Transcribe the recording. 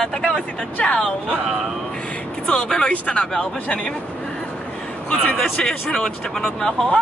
אתה גם עשית צ'או. קיצור, הרבה לא השתנה ב-4 שנים. חוץ מזה שיש לנו עוד שתי בנות מאחורה.